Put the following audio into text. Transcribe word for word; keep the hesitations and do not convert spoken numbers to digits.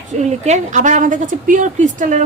আবার আমাদের কাছে পিওর ক্রিস্টালের।